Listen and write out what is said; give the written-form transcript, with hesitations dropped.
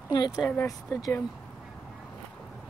Right there, that's the gym.